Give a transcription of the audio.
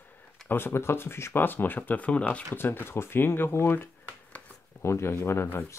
Aber es hat mir trotzdem viel Spaß gemacht. Ich habe da 85% der Trophäen geholt. Und ja, hier waren dann halt